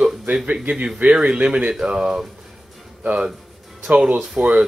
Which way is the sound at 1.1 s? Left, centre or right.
Right.